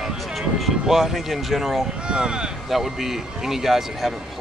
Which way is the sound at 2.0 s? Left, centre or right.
Right.